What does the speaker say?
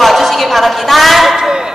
와주시기 바랍니다.